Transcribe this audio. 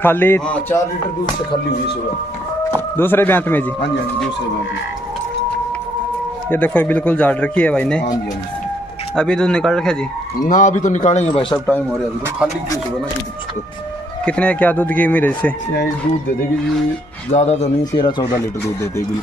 खाली? हाँ, 4 लीटर दूध से खाली हुई सुबह। दूसरे ब्यांत में जी? हाँ जी, हाँ जी, दूसरे ब्यांत में। ये देखो बिल्कुल झाड़ रखी है भाई ने। हाँ जी, हाँ जी। अभी दूध निकाल रखा जी? ना, अभी तो निकालेंगे भाई साहब, टाइम हो रहा है अभी तो। खाली की सुबह ना की। कितने क्या दूध की उम्मीद है इससे? ये दूध दे देगी जी, ज़्यादा तो नहीं, 13-14 लीटर दूध दे देगी।